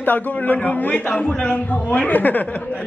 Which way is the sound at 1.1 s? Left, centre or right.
Left.